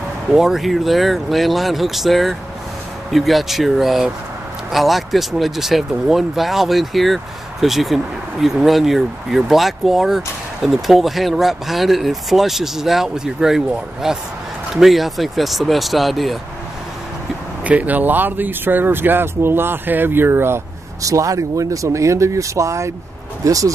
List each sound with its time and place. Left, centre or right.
0.3 s speech: centre
17.6 s speech: centre
21.0 s speech: right